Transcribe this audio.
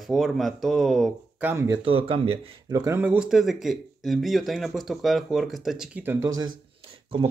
Forma, todo cambia, todo cambia. Lo que no me gusta es de que el brillo también le ha puesto acá al jugador que está chiquito, entonces como